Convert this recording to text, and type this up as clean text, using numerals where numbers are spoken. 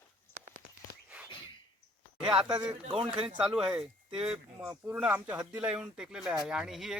हे आता जे गौण खनिज चालू आहे ते पूर्ण आमच्या हद्दीला येऊन टेकलेलं आहे आणि ही एक.